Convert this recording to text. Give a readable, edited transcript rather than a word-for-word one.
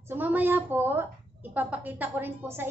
So mamaya po, ipapakita ko rin po sa